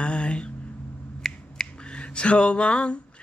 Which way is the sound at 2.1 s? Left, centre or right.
Left.